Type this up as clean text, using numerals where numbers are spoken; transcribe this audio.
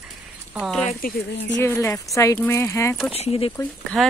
और ये left side में है कुछ, ये देखो घर।